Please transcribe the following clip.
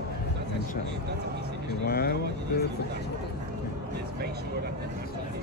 Kyëwaawëtëts.